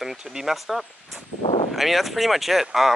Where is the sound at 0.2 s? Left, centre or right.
Right.